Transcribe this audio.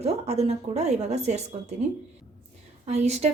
ಅದನ್ನು ಕೂಡ ಇವಾಗ ಸೇರಿಸ್ಕೊತೀನಿ. ಇಷ್ಟೇ.